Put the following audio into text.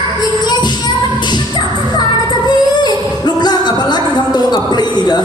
อย่างเงี้ยอย่างเงี้ยมันจับฉันมานะจ๊ะพี่ รูปร่างอัปลักษณ์ยังทำตัวอัปรีอีกเหรอ